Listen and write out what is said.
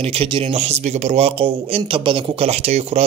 Ka jirin xisbiga Barwaaqo uu inta badan ku kalax tegay.